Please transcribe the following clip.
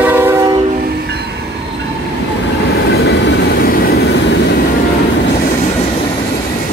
(no speech)